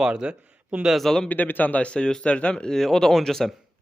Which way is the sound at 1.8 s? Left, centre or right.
Left.